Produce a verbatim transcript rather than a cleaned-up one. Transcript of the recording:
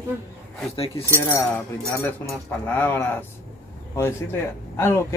Si usted quisiera brindarles unas palabras o decirle algo que